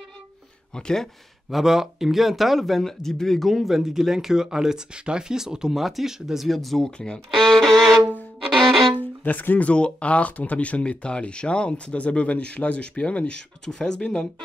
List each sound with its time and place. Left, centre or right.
0.7 s speech: centre
1.5 s speech: centre
6.8 s speech: centre
7.4 s violin: centre
9.2 s speech: left
9.7 s speech: left